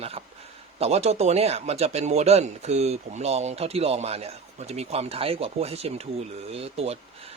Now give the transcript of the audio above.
นะครับ แต่ว่าเจ้าตัวเนี้ยมันจะเป็น modern คือผมลองเท่าที่ลองมาเนี่ย มันจะมีความ tight กว่าพวก HM2 หรือตัว